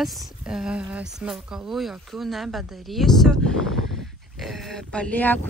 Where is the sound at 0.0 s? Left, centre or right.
Centre.